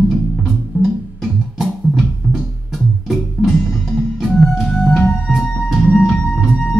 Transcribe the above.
(no speech)